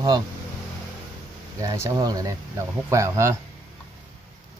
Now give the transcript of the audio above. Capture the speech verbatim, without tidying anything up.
Hơn, ga hai sáu hơn này nè, đầu hút vào ha.